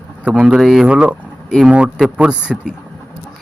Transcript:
তো বন্ধুরা, এই হলো এই মুহূর্তে পরিস্থিতি।